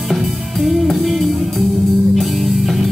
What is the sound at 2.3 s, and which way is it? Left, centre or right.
Music, centre.